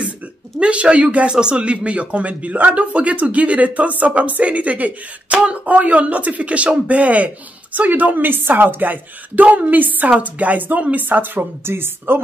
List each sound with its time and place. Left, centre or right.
0.6 s a woman's voice: right